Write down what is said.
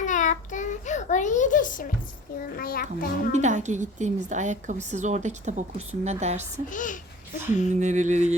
Yaptığını orayı da işlemek istiyorum ayaklarımı. Tamam. Bir dahaki gittiğimizde ayakkabısız orada kitap okursun, ne dersin? Şimdi nerelere